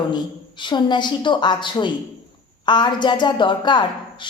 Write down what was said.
সন্ন্যাসী তো আছই, আর যা যা দরকার।